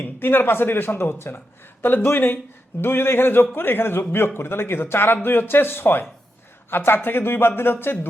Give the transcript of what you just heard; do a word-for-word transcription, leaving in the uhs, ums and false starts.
তিন আর পাঁচের রিলেশন তো হচ্ছে না, তাহলে দুই নেই। দুই যদি এখানে যোগ করি, এখানে যোগ- বিয়োগ করি, তাহলে কি হচ্ছে? চার আর দুই হচ্ছে ছয়, আর চার থেকে দুই বাদ দিলে হচ্ছে দুই।